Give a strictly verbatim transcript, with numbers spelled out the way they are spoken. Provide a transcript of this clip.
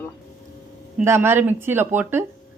இந்த மாதிரி மிக்சியில் போட்டு.